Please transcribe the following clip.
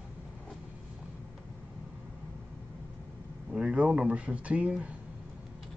There you go, number 15.